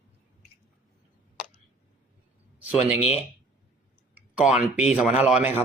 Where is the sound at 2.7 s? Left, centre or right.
Left.